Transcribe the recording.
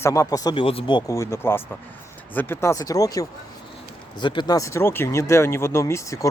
Сама по собі, от збоку видно класно. За 15 років ніде, ні в одному місці.